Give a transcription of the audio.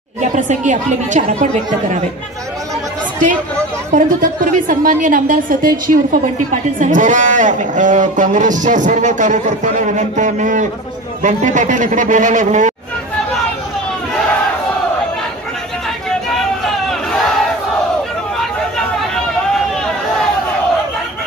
या प्रसंगी आपले विचार आपण व्यक्त करावे. स्टेट परंतु तत्पूर्वी सन्माननीय नामदार सतेजजी उर्फ बंटी पाटील साहेब. जरा काँग्रेसच्या सर्व कार्यकर्त्यांना विनंती, मी बंटी पाटील इकडे बोलायला लागलो.